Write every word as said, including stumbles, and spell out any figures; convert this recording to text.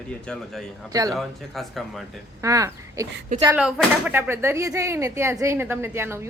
ચાલો જઈએ આપણે. ચાલો. જવાનું છે ખાસ કામ માટે. હા, એક- તો ચાલો ફટાફટ આપણે દરિયે જઈએ ને ત્યાં જઈને તમને ત્યાંનો.